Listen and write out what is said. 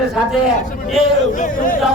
সাথে।